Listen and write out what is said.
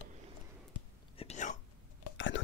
Eh bien, à